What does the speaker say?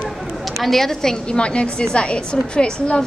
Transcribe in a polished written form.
And the other thing you might notice is that it sort of creates